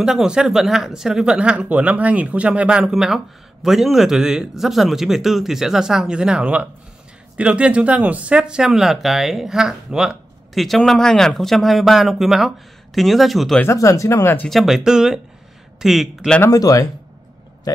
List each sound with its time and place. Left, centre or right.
0.0 s speech: centre
13.7 s speech: left
14.5 s speech: centre
16.4 s speech: left